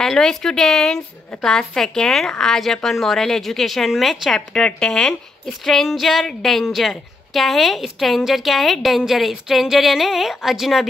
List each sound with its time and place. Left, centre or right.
0.0 s a woman's voice: centre
1.8 s a woman's voice: centre
4.6 s a woman's voice: centre
8.5 s a woman's voice: centre